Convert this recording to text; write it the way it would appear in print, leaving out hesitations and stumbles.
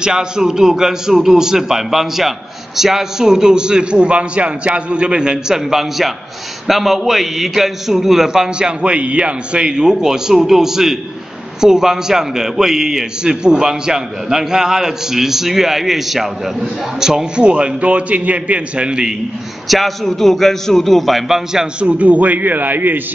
加速度跟速度是反方向，加速度是负方向，加速度就变成正方向。那么位移跟速度的方向会一样，所以如果速度是负方向的，位移也是负方向的。那你看它的值是越来越小的，从负很多渐渐变成零。加速度跟速度反方向，速度会越来越小。